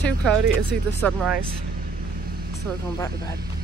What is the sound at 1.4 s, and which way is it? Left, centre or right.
Vehicle, right.